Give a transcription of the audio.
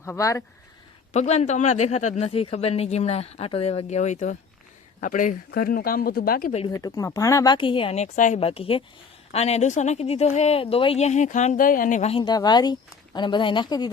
હવાર. ભગવાન તો હમણાં દેખાતા જ નથી, ખબર નહીં કે હમણાં આટો દેવા ગયા હોય તો. આપણે ઘરનું કામ બધું બાકી પડ્યું છે, ટૂંકમાં ભાણા બાકી છે અને એક સાહેબ બાકી છે. આને ડૂસો નાખી દીધો છે, દોવાઈ ગયા છે, ખાંડ દઈ અને વાહિંદા વારી અને બધા નાખી દીધા.